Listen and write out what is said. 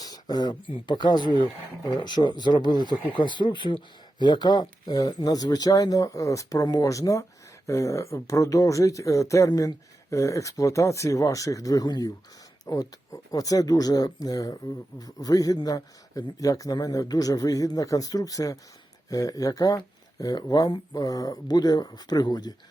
Показую, що зробили таку конструкцію, яка надзвичайно спроможна продовжить термін експлуатації ваших двигунів. От, оце дуже вигідна, як на мене, дуже вигідна конструкція, яка вам буде в пригоді.